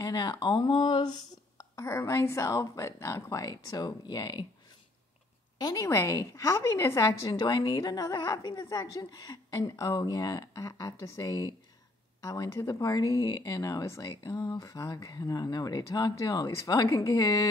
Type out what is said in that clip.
And I almost hurt myself, but not quite. So yay. Anyway, happiness action. Do I need another happiness action? And oh yeah, I have to say, I went to the party and I was like, oh fuck, I don't know nobody to talk to, all these fucking kids.